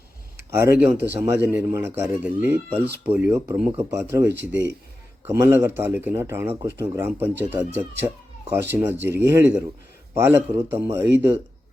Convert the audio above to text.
ಆರೋಗ್ಯವಂತ ಸಮಾಜ ನಿರ್ಮಾಣ ಕಾರ್ಯದಲ್ಲಿ ಪಲ್ಸ್ ಪೋಲಿಯೋ ಪ್ರಮುಖ ಪಾತ್ರ ವಹಿಸಿದೆ. ಕಮಲನಗರ ತಾಲೂಕಿನ ಠಾಣಾಕೃಷ್ಣ ಗ್ರಾಮ ಪಂಚಾಯತ್ ಅಧ್ಯಕ್ಷ ಕಾಶಿನಾಥ್ ಜೀರಿಗೆ ಹೇಳಿದರು. ಪಾಲಕರು ತಮ್ಮ 5.